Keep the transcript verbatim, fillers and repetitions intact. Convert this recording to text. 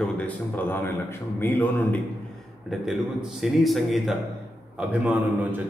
ఉద్దేశం, ప్రధాన లక్ష్యం మీలో నుండి, అంటే తెలుగు సినీ సంగీత అభిమానుల్లోంచి.